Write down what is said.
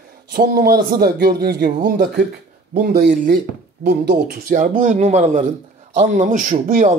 Son numarası da gördüğünüz gibi bunda 40, bunda 50, bunda 30. Yani bu numaraların anlamı şu. Bu yağ.